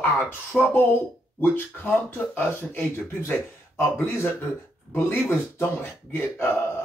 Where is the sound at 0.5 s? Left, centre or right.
Centre.